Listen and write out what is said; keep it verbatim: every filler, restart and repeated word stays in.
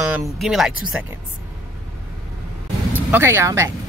Um, give me like two seconds. Okay, y'all, I'm back.